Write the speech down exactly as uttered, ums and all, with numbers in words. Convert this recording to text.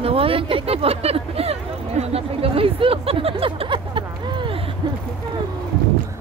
Nawayan kay ka ba? Meron na gamay so.